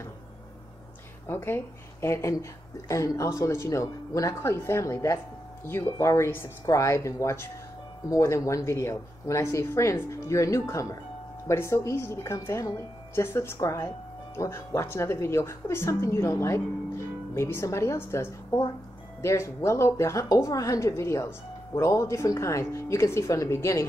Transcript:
Okay? And also let you know, when I call you family, that's you have already subscribed and watched more than one video. When I say friends, you're a newcomer. But it's so easy to become family. Just subscribe or watch another video. Maybe something you don't like. Maybe somebody else does. Or there's well over 100 videos with all different kinds. You can see from the beginning.